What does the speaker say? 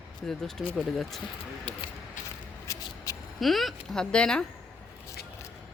যে দুষ্টুমি করে যাচ্ছে। হাত দেয় না।